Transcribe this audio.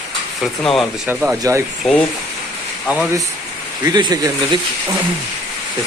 Fırtına var dışarıda, acayip soğuk. Ama biz video çekelim dedik.